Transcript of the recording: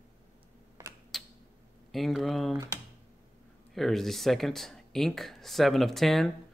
Ingram. Here's the second ink, 7 of 10.